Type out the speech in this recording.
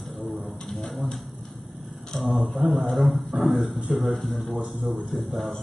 Hold off on that one. Final item is consideration of invoices over 10,000.